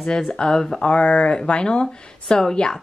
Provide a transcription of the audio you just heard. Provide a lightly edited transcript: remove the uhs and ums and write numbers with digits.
Of our vinyl. So yeah,